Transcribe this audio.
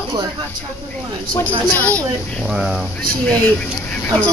Leave her hot chocolate alone. She ate What's his hot name? chocolate. Wow. She ate.